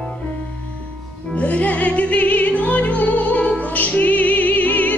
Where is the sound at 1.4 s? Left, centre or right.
Left.